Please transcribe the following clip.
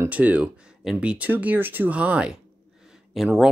2 and be 2 gears too high and roll.